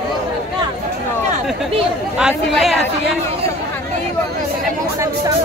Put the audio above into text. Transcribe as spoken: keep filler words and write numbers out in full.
No. Así es, así es. Somos amigos, tenemos una amistad.